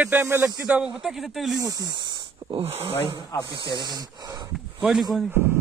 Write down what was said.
Time में लगती तो आपको पता कितनी तकलीफ होती है। भाई आपके चेहरे पे कोई नहीं, कोई नहीं।